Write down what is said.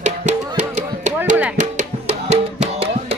Bol bole.